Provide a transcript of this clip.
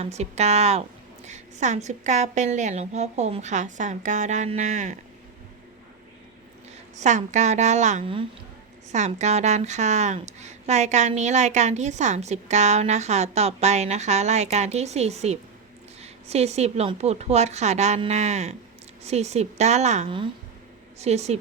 39 39 เป็นเหรียญหลวงพ่อพรหมค่ะ 39 ด้านหน้า 39 ด้านหลัง 39 ด้านข้าง รายการนี้รายการที่ 39 นะคะ ต่อไปนะคะ รายการที่ 40 40 หลวงปู่ทวดค่ะด้านหน้า 40 ด้านหลัง 40